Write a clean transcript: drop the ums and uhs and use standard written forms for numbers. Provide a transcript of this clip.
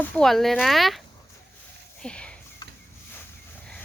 ป่วนเลยนะ